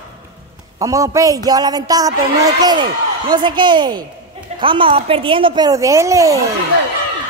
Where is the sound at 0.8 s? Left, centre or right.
Centre.